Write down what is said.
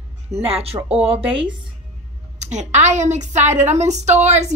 Natural oil base. And I am excited. I'm in stores,